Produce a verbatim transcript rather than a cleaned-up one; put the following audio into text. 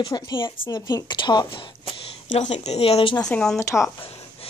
Print pants and the pink top. I don't think that, yeah, there's nothing on the top.